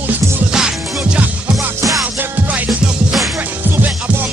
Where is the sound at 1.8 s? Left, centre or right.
Right.